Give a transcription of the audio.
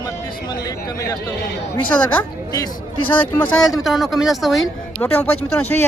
30 म्हणले, कमी जास्त होईल. 20,000 का? 30. 30,000 किंमत सांगायला मित्रांनो, कमी जास्त होईल. मोठ्या मापाची मित्रांनो शेळी.